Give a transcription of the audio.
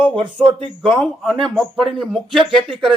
વર્ષોથી ઘઉં અને મગફળીની મુખ્ય ખેતી કરે.